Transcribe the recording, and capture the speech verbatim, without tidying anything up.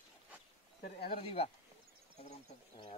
సరే, ఎదర దివా.